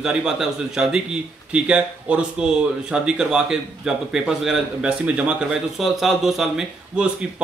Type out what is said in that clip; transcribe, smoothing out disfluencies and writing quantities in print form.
जारी बात है उसने शादी की, ठीक है, और उसको शादी करवा के जब पेपर्स वगैरह एम्बेसी में जमा करवाए तो साल 2 साल में वो उसकी।